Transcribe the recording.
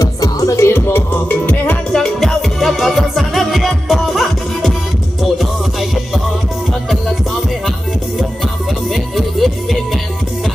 สาวนักเรียนมอไม่ห่างจังเจ้าเจ้าก็สาวนักเรียนมอมา โอ้น้อไอ้คิดต่อแต่ละสาวไม่ห่างยกมาเพิ่มเพลงอื่นมีแฟน